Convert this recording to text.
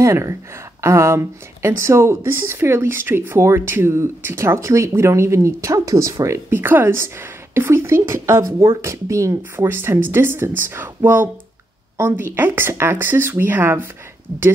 Manner. And so this is fairly straightforward to calculate. We don't even need calculus for it, because if we think of work being force times distance, well, on the x-axis we have